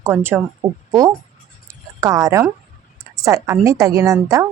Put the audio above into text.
కొంచెం ఉప్పు, కారం అన్నీ తగినంత.